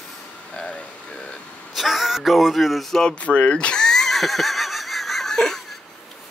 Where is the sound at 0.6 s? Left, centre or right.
Left.